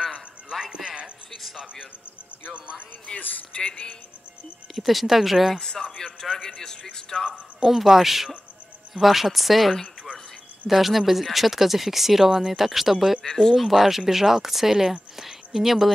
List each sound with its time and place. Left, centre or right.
0.0 s music: centre
2.5 s speech: right
3.1 s speech: left
4.7 s speech: centre
5.6 s a man's voice: centre
7.6 s speech: centre
13.2 s a man's voice: centre
13.6 s speech: centre